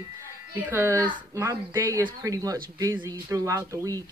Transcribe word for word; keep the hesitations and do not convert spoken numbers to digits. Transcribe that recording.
Because my day is pretty much busy throughout the week.